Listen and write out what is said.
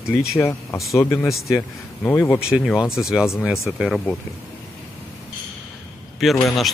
Отличия, особенности, ну и вообще нюансы, связанные с этой работой. Первое, на что